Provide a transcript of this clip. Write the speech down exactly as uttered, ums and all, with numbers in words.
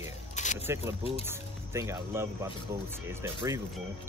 Particular boots, the thing I love about the boots is they're breathable.